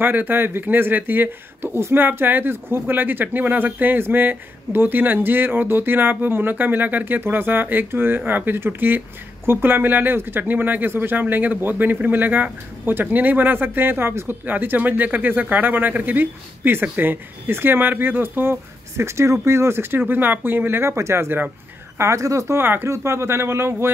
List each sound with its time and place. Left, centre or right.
0.0 s speech: right
22.6 s speech: right